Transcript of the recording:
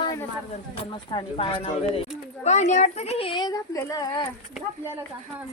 महाराजांच्या जन्मस्थानी पाळणा वगैरे. पाणी वाटतं की हे झापलेलं झापलेलं का? हा.